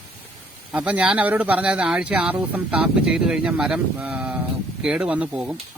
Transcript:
അപ്പം ഞാൻ അവരോട് പറഞ്ഞത് ആഴ്ച 6 ദിവസം ടാപ്പ് ചെയ്ത് കഴിഞ്ഞാൽ മരം കേട് വന്നു പോകും.